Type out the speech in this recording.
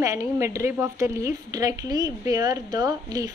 Many midrib of the leaf directly bear the leaf.